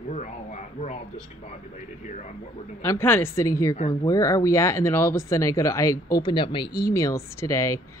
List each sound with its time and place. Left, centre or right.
0.1 s frog: left
2.8 s speech: centre